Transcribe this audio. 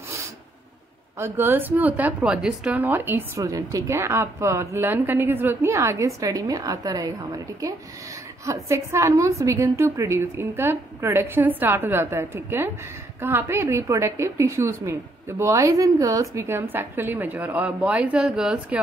और गर्ल्स में होता है प्रोजेस्टेरोन और ईस्ट्रोजन, ठीक है। आप लर्न करने की जरूरत नहीं है, आगे स्टडी में आता रहेगा हमारे, ठीक है। Sex hormones begin to produce, इनका प्रोडक्शन स्टार्ट हो जाता है, ठीक है, कहाँ पे, रिप्रोडक्टिव टिश्यूज में। The boys and girls become sexually mature, और बॉयज और गर्ल्स क्या